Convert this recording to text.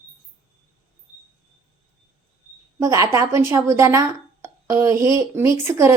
बघा, आता आपण साबुदाणा हे मिक्स करत.